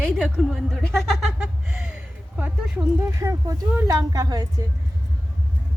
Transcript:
এই দেখুন বন্ধুরা, কত সুন্দর প্রচুর লঙ্কা হয়েছে।